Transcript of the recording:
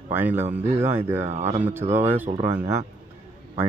பழனியில் வந்து தான் இது ஆரம்பித்ததாகவே சொல்கிறாங்க.